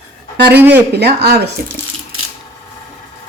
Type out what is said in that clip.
കറിവേപ്പില ആവശ്യത്തിന്.